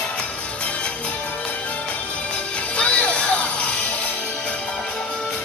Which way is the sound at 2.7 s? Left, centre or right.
Left.